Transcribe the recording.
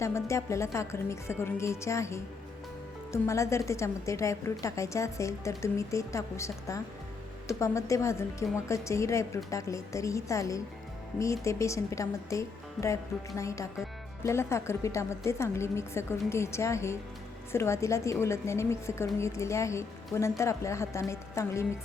त्यामध्ये आपल्याला साखर मिक्स करून घ्यायची आहे. तुम्हाला जर त्याच्यामध्ये ड्रायफ्रूट टाकायचे असेल तर तुम्ही ते टाकू शकता. तुपामध्ये भाजून किंवा कच्चेही ड्रायफ्रूट टाकले तरीही चालेल. मी इथे बेसन पिठामध्ये ड्रायफ्रूट नाही टाकत. आपल्याला साखर पिठामध्ये चांगली मिक्स करून घ्यायची आहे. सुरुवातीला ती उलटण्याने मिक्स करून घेतलेली आहे व नंतर आपल्याला हाताने ती चांगली मिक्स.